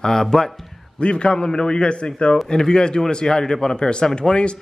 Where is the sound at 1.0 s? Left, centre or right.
Left; by 3.8 s centre.